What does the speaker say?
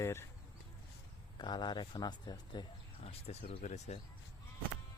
এর কালার এখন আস্তে আস্তে আসতে শুরু করেছে।